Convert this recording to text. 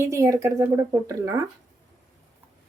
மீதி இருக்கிறத கூட போட்டுடலாம்.